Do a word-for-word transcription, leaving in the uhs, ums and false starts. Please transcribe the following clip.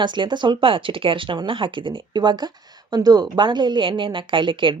ಅನಿಸ್ಲಿ ಅಂತ ಸ್ವಲ್ಪ ಚಿಟಿಕೆ ಅರಿಶಿನವನ್ನು ಹಾಕಿದ್ದೀನಿ. ಇವಾಗ ಒಂದು ಬಾಣಲೆಯಲ್ಲಿ ಎಣ್ಣೆಯನ್ನು ಕಾಯಲಿಕ್ಕೆ.